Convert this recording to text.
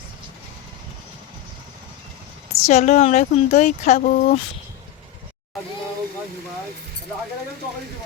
চলো আমরা এখন দই খাবো।